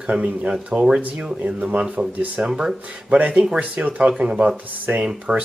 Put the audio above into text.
Coming towards you in the month of December. But I think we're still talking about the same person.